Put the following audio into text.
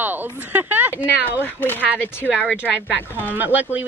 Now we have a 2-hour drive back home. Luckily,